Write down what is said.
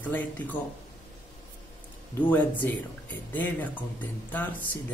Atletico 2-0 e deve accontentarsi.